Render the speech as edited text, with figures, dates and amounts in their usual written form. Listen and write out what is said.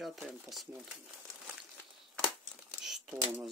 Пятаем, посмотрим, что у нас.